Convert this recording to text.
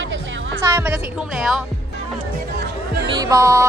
ใช่ มันจะ4 ทุ่มแล้ว บีบอย